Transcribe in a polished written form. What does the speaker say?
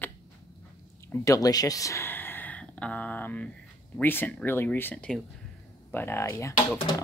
Delicious. Recent, really recent too. But yeah, go.